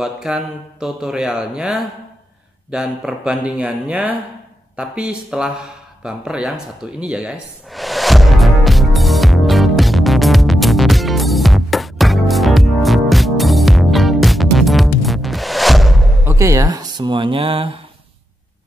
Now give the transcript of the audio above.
Buatkan tutorialnya dan perbandingannya, tapi setelah bumper yang satu ini ya guys. Oke ya semuanya.